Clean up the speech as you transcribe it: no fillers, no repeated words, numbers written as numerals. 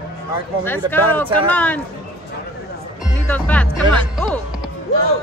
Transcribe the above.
All right, come on. Let's go. Come on. Need those bats. Come on. Oh.